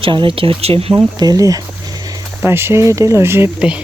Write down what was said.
Trả lại cho chị mong bé liền bà sẽ để là GP.